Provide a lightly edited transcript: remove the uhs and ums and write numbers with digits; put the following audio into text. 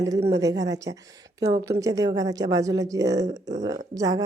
गॅलरीमध्ये घराच्या किंवा मग तुमच्या देवघराच्या बाजूला जे जागा.